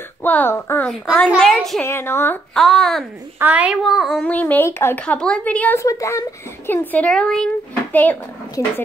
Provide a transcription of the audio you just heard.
Well, on their channel, I will only make a couple of videos with them, considering they.